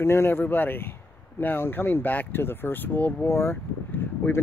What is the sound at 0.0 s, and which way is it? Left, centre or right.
Speech, left.